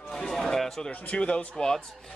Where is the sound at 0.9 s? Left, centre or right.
Left.